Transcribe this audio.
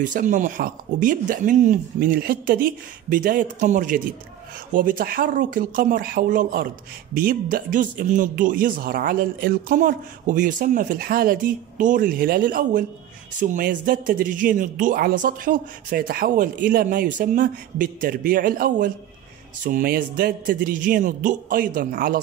يسمى محاق، وبيبدأ من الحتة دي بداية قمر جديد. وبتحرك القمر حول الأرض بيبدأ جزء من الضوء يظهر على القمر، وبيسمى في الحالة دي طور الهلال الأول. ثم يزداد تدريجيا الضوء على سطحه فيتحول إلى ما يسمى بالتربيع الأول. ثم يزداد تدريجيا الضوء أيضا على